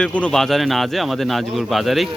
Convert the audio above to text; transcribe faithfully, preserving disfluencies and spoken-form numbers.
কোনো বাজারে না যেয়ে আমাদের নাজিরপুর বাজারেই।